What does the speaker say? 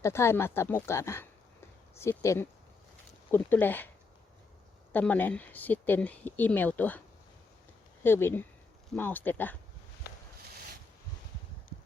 Thaimaasta mukana. Sitten kun tulee tämmönen, sitten imeytyy hyvin mausteta.